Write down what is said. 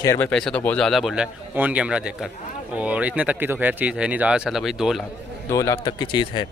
खैर भाई पैसे तो बहुत ज़्यादा बोल रहा है ऑन कैमरा देखकर, और इतने तक की तो खैर चीज़ है नहीं, ज़्यादा से ज़्यादा भाई 2 लाख तक की चीज़ है।